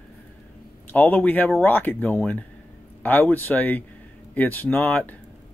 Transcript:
Although we have a rocket going, I would say it's not.